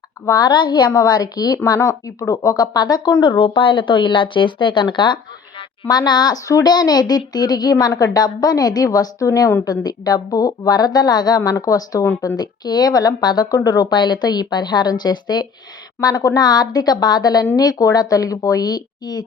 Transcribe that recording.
వారాహి అమ్మవారికి మనం ఇప్పుడు ఒక 11 రూపాయలతో ఇలా చేస్తే కనుక మన సుడి అనేది తిరిగి మనకు డబ్బు అనేది వస్తూనే ఉంటుంది. డబ్బు వరదలాగా మనకు వస్తూ ఉంటుంది. కేవలం 11 రూపాయలతో ఈ పరిహారం చేస్తే మనకున్న ఆర్థిక బాధలన్నీ కూడా తొలగిపోయి ఈ